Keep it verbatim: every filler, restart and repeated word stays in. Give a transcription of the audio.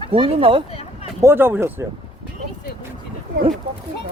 고기도 나와요? 뭐 잡으셨어요? 응?